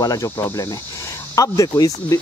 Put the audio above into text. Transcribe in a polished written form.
वाला जो प्रॉब्लम है। अब देखो इस